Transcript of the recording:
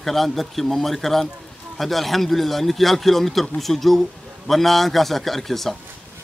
Karaan dadkii ma mari karaan. Hadda alxamdulilah, ninkii 1 kilomitir kuu soo joogo bannaankaasaa ka arkaysaa.